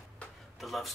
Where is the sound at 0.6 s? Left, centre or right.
Centre.